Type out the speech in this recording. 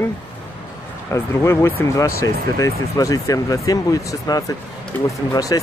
А с другой 8, 2, 6. Это если сложить 7, 2, 7 будет 16, и 8, 2, 6.